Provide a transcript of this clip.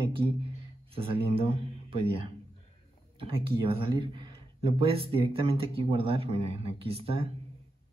Aquí está saliendo, pues ya, aquí ya va a salir. Lo puedes directamente aquí guardar, miren, aquí está.